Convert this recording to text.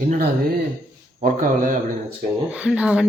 என்னடா அது ஒர்க் ஆகலை அப்படின்னு நினச்சிக்கோங்க. நான்.